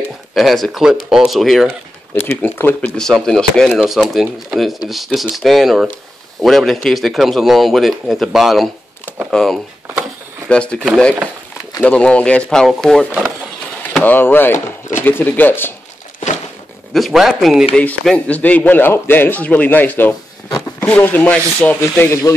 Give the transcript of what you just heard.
It has a clip also here that you can clip it to something or stand it on something. This is a stand or whatever the case that comes along with it at the bottom. That's the Kinect. Another long ass power cord. All right, let's get to the guts. This wrapping that they spent this day one, I hope, damn, this is really nice though. Kudos to Microsoft. This thing is really